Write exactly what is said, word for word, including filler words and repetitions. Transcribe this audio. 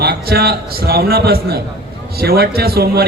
मागच्या श्रावणापासनं शेवटच्या सोमवारी.